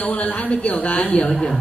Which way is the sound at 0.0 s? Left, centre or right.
Left.